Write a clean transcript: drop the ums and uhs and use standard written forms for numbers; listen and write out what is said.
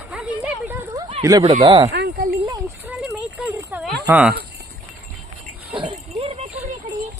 ನಾವ್ ಇಲ್ಲೇ ಬಿಡೋದು. ಇಲ್ಲೇ ಬಿಡೋದಾ? ಅಂಕಲ್, ಇಲ್ಲೇ ಇಷ್ಟರಲ್ಲಿ ಮೇಯ್ಕೊಂಡಿರ್ತವೆ. ನೀರ್ ಬೇಕಾದ್ರೆ ಈ ಕಡೆ.